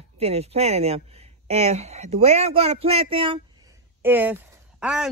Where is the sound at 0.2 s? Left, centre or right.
Centre.